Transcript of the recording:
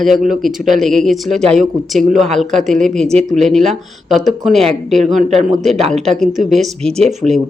ভাজাগুলো কিছুটা লেগে গেছিলো, যাই হোক উচ্ছেগুলো হালকা তেলে ভেজে তুলে নিলাম। ততক্ষণে 1-1.5 ঘন্টার মধ্যে ডালটা কিন্তু বেশ ভিজে ফুলে উঠে।